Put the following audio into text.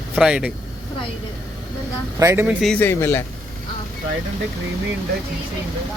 Fried. Fried. ഇതെന്താ? Fried means ഈ same അല്ലേ? ഫ്രൈഡ് ഉണ്ട്, ക്രീമി ഉണ്ട്, ചീസി ഉണ്ട്.